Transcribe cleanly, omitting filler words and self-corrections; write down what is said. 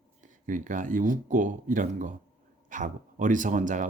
그러니까 이 웃고 이런 거, 바보, 어리석은 자가.